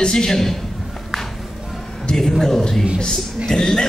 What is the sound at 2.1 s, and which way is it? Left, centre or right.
A man's voice, centre.